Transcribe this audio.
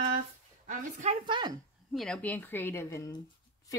It's kind of fun, you know, being creative and